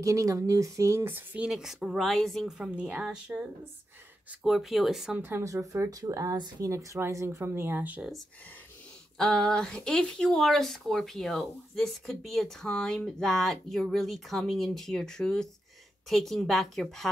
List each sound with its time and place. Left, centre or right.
0.0 s speech: right
1.0 s speech: right
1.4 s speech: centre
2.4 s a woman's voice: centre
4.5 s speech: centre
5.1 s speech: right
5.4 s speech: right
6.3 s speech: right
6.7 s speech: right
9.2 s speech: centre